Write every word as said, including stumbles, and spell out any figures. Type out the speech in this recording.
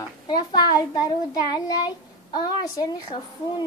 رفعوا البارود علي آه عشان يخافوني.